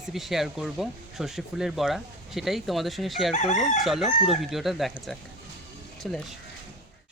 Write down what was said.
Recipe share করব, সর্ষে ফুলের বড়া, সেটাই তোমাদের সঙ্গে শেয়ার করব। চলো পুরো ভিডিওটা দেখা যাক, চলে আসো।